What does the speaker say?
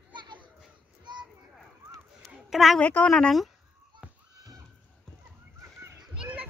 ក្តៅវេកូនអាហ្នឹង។